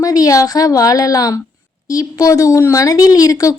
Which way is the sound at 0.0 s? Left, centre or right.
Left.